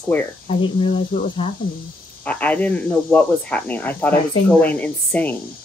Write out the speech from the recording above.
Square. I didn't realize what was happening. I didn't know what was happening. I thought I was going insane.